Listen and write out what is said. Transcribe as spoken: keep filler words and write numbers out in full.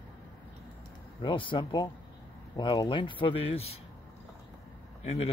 Real simple. We'll have a link for these in the